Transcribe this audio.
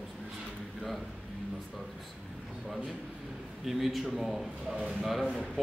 Smislu i grad i ima status i županije. I mi ćemo naravno.